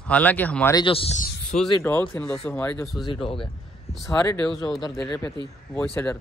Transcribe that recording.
हालांकि हमारी जो सूजी डॉग थी ना दोस्तों, हमारी जो सूजी डॉग है, सारे डॉग जो उधर डेरे पे थी वो इससे डरती।